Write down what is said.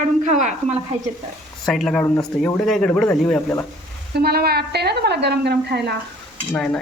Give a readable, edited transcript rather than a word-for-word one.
काढून खावा, तुम्हाला खायचे तर. साईडला काढून नसतं. एवढं काय गडबड झाली होय आपल्याला? तुम्हाला वाटतंय ना तुम्हाला गरम गरम खायला. नाही नाही.